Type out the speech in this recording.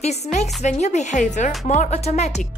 This makes the new behavior more automatic.